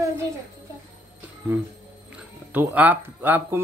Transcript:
तो आपको।